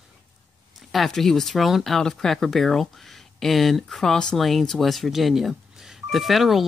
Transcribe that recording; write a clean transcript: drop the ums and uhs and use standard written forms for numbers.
after he was thrown out of Cracker Barrel in Cross Lanes, West Virginia. The federal